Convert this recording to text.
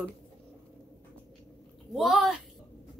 What?